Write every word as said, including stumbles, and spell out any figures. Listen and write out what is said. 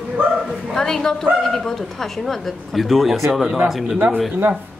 Darling, not too many people to touch. You know the You do it yourself, I don't ask him to do it. Enough, enough.